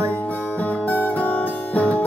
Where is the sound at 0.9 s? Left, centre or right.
Left.